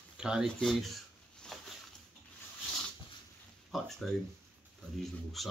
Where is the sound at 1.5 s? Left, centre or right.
Centre.